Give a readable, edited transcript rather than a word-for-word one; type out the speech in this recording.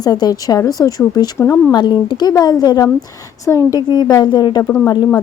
అయితే ఇచ్చారు. సో చూపించుకున్నాం, మళ్ళీ ఇంటికి బయలుదేరాం. సో ఇంటికి బయలుదేరేటప్పుడు మళ్ళీ.